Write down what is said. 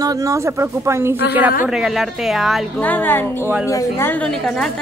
No se preocupan ni siquiera por regalarte algo. Nada, ni aguinaldo, ni canasta.